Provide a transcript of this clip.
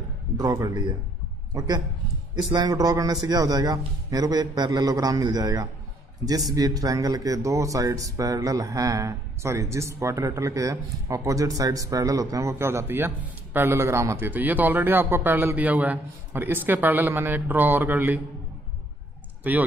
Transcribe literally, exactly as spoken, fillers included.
Draw कर ली है। Okay, इस लाइन को ड्रॉ करने से क्या हो जाएगा, मेरे को एक पैरेललोग्राम मिल जाएगा। जिस भी ट्रायंगल के दो साइड्स पैरेलल हैं, सॉरी जिस क्वाड्रिलेटरल के opposite sides parallel होते हैं वो क्या हो जाती है, पैरेललोग्राम आती है। तो ये तो ऑलरेडी आपको पैरेलल दिया हुआ है और इसके पैरेलल मैंने एक ड्रॉ और कर ली, तो ये।